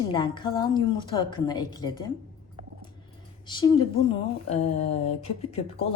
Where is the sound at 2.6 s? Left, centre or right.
Centre.